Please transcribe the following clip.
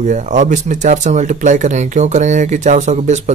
गया। अब इसमें 4 से मल्टीप्लाई करेंगे, क्यों करेंगे कि 400 के बेस पर।